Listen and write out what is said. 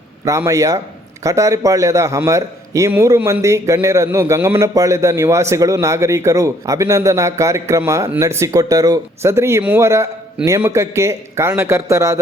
ರಾಮಯ್ಯ, ಕಟಾರಿಪಾಳ್ಯದ ಅಮರ್, ಈ ಮೂರು ಮಂದಿ ಗಣ್ಯರನ್ನು ಗಂಗಮ್ಮನಪಾಳ್ಯದ ನಿವಾಸಿಗಳು, ನಾಗರಿಕರು ಅಭಿನಂದನಾ ಕಾರ್ಯಕ್ರಮ ನಡೆಸಿಕೊಟ್ಟರು. ಸದರಿ ಈ ಮೂವರ ನೇಮಕಕ್ಕೆ ಕಾರಣಕರ್ತರಾದ.